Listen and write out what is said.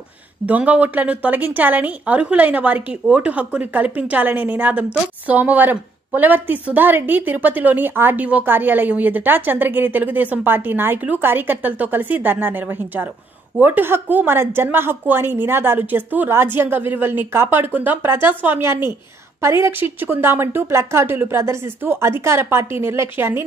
దొంగ ఓట్లను తొలగించాలని, అర్హులైన వారికి ఓటు హక్కును కల్పించాలనే నినాదంతో సోమవారం పులవర్తి సుధారెడ్డి తిరుపతిలోని ఆర్డీఓ కార్యాలయం ఎదుట చంద్రగిరి తెలుగుదేశం పార్టీ నాయకులు, కార్యకర్తలతో కలిసి ధర్నా నిర్వహించారు. ఓటు హక్కు మన జన్మ హక్కు అని నినాదాలు చేస్తూ రాజ్యాంగ విలువల్ని కాపాడుకుందాం, ప్రజాస్వామ్యాన్ని పరిరక్షించుకుందామంటూ ప్లకార్డులు ప్రదర్శిస్తూ అధికార పార్టీ నిర్లక్ష్యాన్ని